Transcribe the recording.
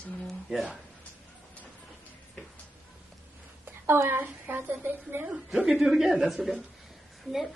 Yeah. Oh, I forgot the thing. No. Okay, do it again. That's okay. Snip.